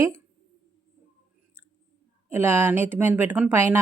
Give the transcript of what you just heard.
ఇలా నెత్తి మీద పెట్టుకుని పైన.